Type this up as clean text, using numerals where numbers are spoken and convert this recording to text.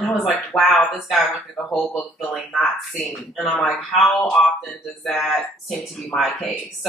I was like, wow, this guy went through the whole book feeling not seen. And I'm like, how often does that seem to be my case?